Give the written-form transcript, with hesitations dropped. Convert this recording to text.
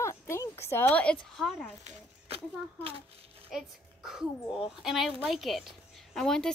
Don't think so. It's hot out there. It's not hot. It's cool, and I like it. I want this.